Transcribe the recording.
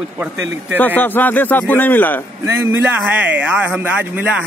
पढ़ते लिखते रहे। शासनादेश आपको नहीं मिला है? नहीं मिला है, आज मिला।